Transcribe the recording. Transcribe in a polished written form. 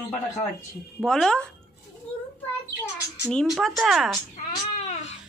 পাতা খাওয়াচ্ছি। বলো। নিম পাতা।